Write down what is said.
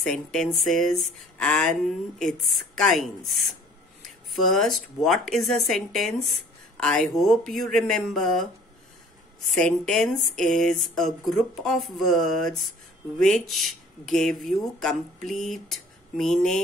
Sentences and its kinds. First, what is a sentence? I hope you remember. Sentence is a group of words which give you complete meaning.